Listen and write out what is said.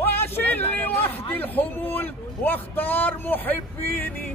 واشيل لوحدي الحمول واختار محبيني.